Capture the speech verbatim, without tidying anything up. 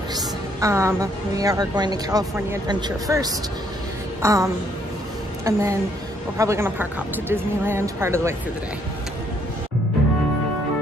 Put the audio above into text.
Um, we are going to California Adventure first, um, and then we're probably gonna park hop to Disneyland part of the way through the day.